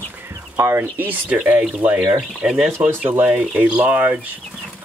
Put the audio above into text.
Are an Easter egg layer, and they're supposed to lay a large